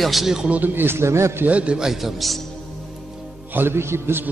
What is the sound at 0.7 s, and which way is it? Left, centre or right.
Speech, right.